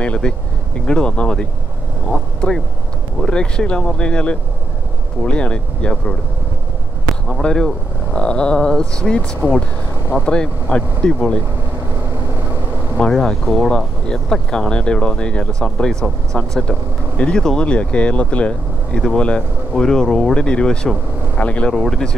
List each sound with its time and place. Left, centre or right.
0.0 s speech: centre
7.2 s speech: centre
9.4 s speech: left
10.2 s speech: centre
13.0 s speech: centre